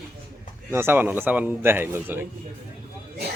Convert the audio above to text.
না, সাবান হলো সাবান দেখাই লোকজনে।